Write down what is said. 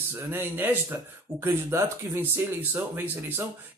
né, inédita, o candidato que vence a eleição,